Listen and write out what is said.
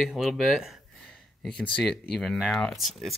A little bit. You can see it even now. It's